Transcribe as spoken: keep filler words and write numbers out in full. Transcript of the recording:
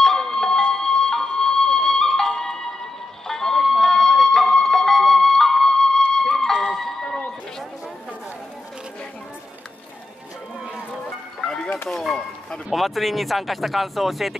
ありがとう。お祭りに参加した感想を教えて。